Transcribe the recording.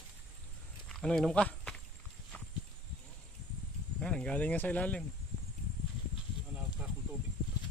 Ano, inom ka? Yan, galing nga sa ilalim. Ano akong tubig.